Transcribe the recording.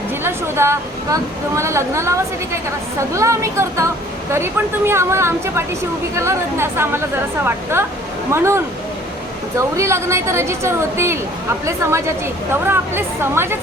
जिला शोधा का तुम्हाला लग्न लावासाठी काय करा, सगळं आम्ही करतो, तरी पण तुम्ही आम्हाला आमच्या पाठीशी उभी करणारच नाही असं आम्हाला जरासं वाटतं. म्हणून जवरी लग्न इथं रजिस्टर होतील आपले समाजाची, तेवढं आपले समाजाचं.